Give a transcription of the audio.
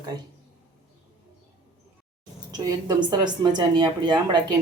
જો એકદમ સરસ મજાની આપણી આમળા.